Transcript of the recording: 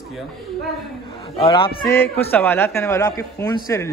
और आपसे कुछ सवालात करने वाला हूँ आपके फ़ोन से।